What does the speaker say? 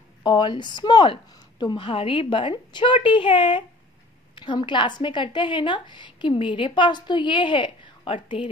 All small. तुम्हारी बन छोटी है। हम क्लास में करते हैं ना कि मेरे पास तो ये है और तेरे।